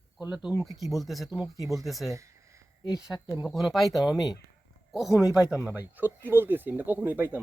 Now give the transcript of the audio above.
করলে তুমুকে কি বলতেছে, তুমুকে কি বলতেছে, এই শাকটি আমি কখনো পাইতাম? আমি কখনোই পাইতাম না ভাই, সত্যি বলতেছি, আমি কখনোই পাইতাম।